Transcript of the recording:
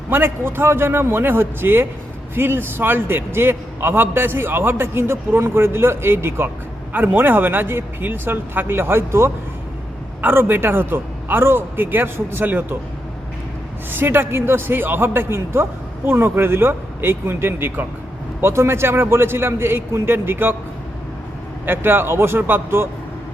মানে কোথাও যেন মনে হচ্ছে ফিল সল্টের যে অভাবটা, সেই অভাবটা কিন্তু পূরণ করে দিল এই ডিকক। আর মনে হবে না যে ফিল সল্ট থাকলে হয়তো আরও বেটার হতো, আরও কেকেআর শক্তিশালী হতো, সেটা কিন্তু সেই অভাবটা কিন্তু পূর্ণ করে দিল এই Quinton de Kock. প্রথম ম্যাচে আমরা বলেছিলাম যে এই Quinton de Kock একটা অবসরপ্রাপ্ত।